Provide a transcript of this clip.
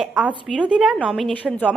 আজ বিরোধীরা নমিনেশন জমা।